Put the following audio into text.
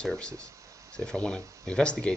Services. So if I want to investigate